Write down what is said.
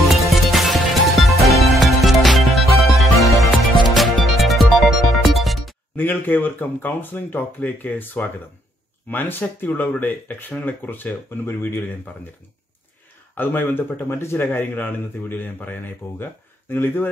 നിങ്ങൾക്കേവർക്കും കൗൺസിലിംഗ് ടോക്കിലേക്ക് സ്വാഗതം. മനഃശക്തിയുള്ളവരുടെ ലക്ഷണങ്ങളെക്കുറിച്ച് മുൻപൊരു വീഡിയോയിൽ ഞാൻ പറഞ്ഞിരുന്നു. അതുമായി ബന്ധപ്പെട്ട മറ്റു ചില കാര്യങ്ങളാണ് ഇന്നത്തെ വീഡിയോയിൽ ഞാൻ പറയാനായി പോവുക. നിങ്ങൾ ഇതുവരെ